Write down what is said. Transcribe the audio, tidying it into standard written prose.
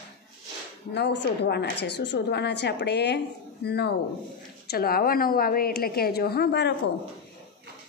9 શોધવાના છે. શું શોધવાના છે આપણે? 9. ચલો, આવા 9 આવે એટલે કહેજો હા બાળકો.